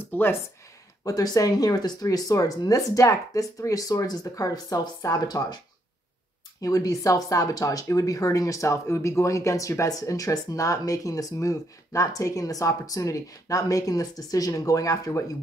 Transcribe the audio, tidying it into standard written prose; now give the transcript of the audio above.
Bliss. What they're saying here with this Three of Swords. In this deck, this Three of Swords is the card of self-sabotage. It would be self-sabotage. It would be hurting yourself. It would be going against your best interest, not making this move, not taking this opportunity, not making this decision and going after what you